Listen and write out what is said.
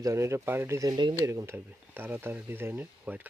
এটা পাড়ের ডিজাইনটা কিন্তু এরকম থাকবে, তারা তারা ডিজাইনের হোয়াইট।